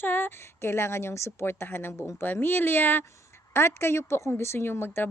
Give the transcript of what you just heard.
Kailangan niyong suportahan ng buong pamilya. At kayo po kung gusto niyo magtrabaho.